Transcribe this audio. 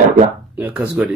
Akkas godhi.